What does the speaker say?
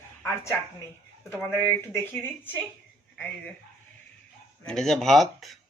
আর চাটনি। তো তোমাদের একটু দেখিয়ে দিচ্ছি। এই যে ভাত।